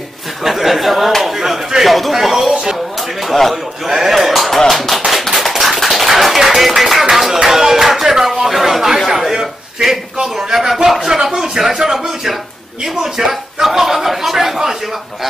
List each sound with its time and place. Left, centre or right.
0.4 s speech: centre
1.9 s speech: centre
2.1 s speech: centre
4.0 s a sound: centre
4.6 s tap: centre
5.3 s a sound: centre
6.0 s music: centre
7.4 s a sound: centre
10.2 s speech: centre